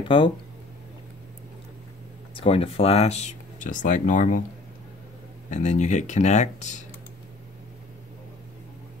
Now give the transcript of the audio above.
It's going to flash just like normal, and then you hit connect.